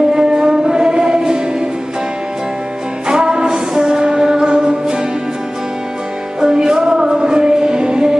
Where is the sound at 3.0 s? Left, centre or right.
Centre.